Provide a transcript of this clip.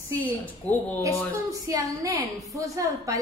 Els cubos. És com si el nen fos el